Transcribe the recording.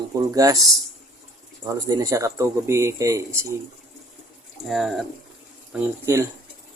Pulgas. So, halos din na siya kato gabi kay sige pangilkil.